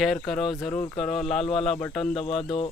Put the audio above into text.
Share करो, ज़रूर करो, लाल वाला बटन दबा दो।